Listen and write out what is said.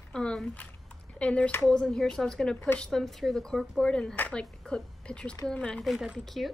And there's holes in here, so I was gonna push them through the corkboard and like clip pictures to them, and I think that'd be cute.